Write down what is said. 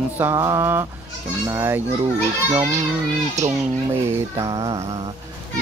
សាចំណែករូបខ្ញុំទ្រង់មេត្តា។